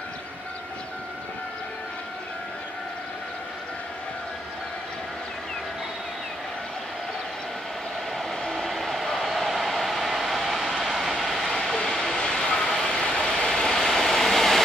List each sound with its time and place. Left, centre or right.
8.2 s vehicle: centre
11.4 s vehicle: centre